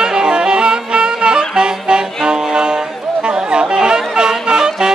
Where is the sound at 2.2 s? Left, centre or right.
Right.